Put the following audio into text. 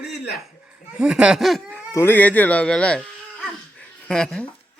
തുണി കയറ്റി ഇടാം അല്ലേ?